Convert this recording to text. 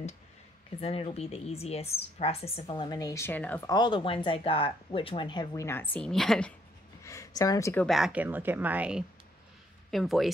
Because then it'll be the easiest process of elimination of all the ones I got, which one have we not seen yet? So I'm gonna have to go back and look at my invoice.